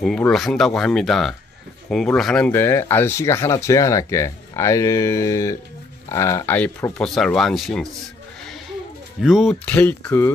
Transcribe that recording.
공부를 한다고 합니다. 공부를 하는데 아저씨가 하나 제안할게. I proposal one things. You take.